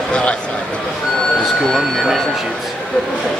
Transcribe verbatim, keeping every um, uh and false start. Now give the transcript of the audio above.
Vai, vai. Mas o que eu amo mesmo é jiu-jitsu.